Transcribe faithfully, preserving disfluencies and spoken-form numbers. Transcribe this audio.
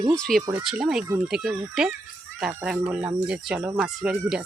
শুয়ে পড়েছিলাম, এই ঘুম থেকে উঠে তারপরে আমি বললাম যে চলো মাসির বাড়ি ঘুরে।